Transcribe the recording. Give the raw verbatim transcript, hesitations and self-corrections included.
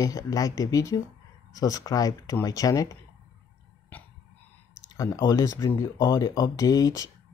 Like the video, subscribe to my channel, and always bring you all the updates.